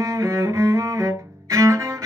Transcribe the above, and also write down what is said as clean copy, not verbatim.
(no speech)